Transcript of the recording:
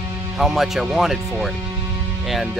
how much I wanted for it. And